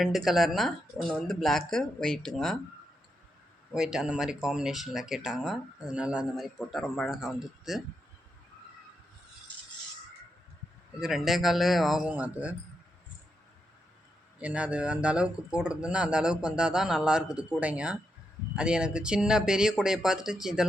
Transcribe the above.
ரெண்டு கலர்னால் ஒன்று வந்து பிளாக்கு, ஒயிட்டுங்க. ஒயிட் அந்த மாதிரி காம்பினேஷனில் கேட்டாங்க. அதனால் அந்த மாதிரி போட்டால் ரொம்ப அழகாக வந்துடுது. இது 2.25 ஆகுங்க அது. ஏன்னா அது அந்த அளவுக்கு போடுறதுன்னா அந்த அளவுக்கு வந்தால் தான் நல்லா இருக்குது கூடைங்க. அது எனக்கு சின்ன பெரிய கூடையை பார்த்துட்டு இதெல்லாம்.